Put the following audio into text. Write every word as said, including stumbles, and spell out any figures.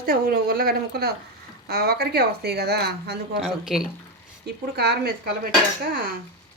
ఉ- ఉల్లగడ్డ ముక్కలు ఆ, ఒకరికే వస్తాయి కదా, అందుకోసం. ఓకే. ఇప్పుడు కారం వేసి కలబెట్టాక.